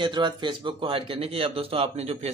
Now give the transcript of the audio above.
बाद फेसबुक को हाइड करने की। अब दोस्तों आपने जो